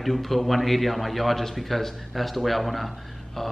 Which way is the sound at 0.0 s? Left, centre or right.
Centre.